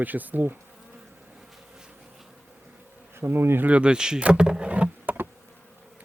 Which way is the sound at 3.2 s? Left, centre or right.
Right.